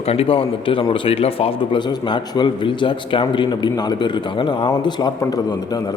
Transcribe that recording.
கண்டிப்பாக வந்துட்டு நம்மளோட சைடில் Faf du Plessis, Maxwell, Will Jacks, Cam Green அப்படின்னு 4 பேர் இருக்காங்க. நான் வந்து ஸ்லாட் பண்ணுறது வந்துட்டு அந்த